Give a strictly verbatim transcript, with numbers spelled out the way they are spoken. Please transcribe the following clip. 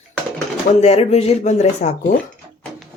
ಒಂದೆರಡು ವಿಜಿಲ್ ಬಂದರೆ ಸಾಕು.